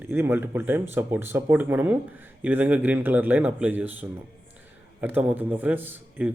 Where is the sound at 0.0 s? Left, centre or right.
Centre.